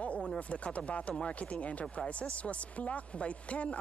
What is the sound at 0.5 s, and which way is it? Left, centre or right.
Speech, left.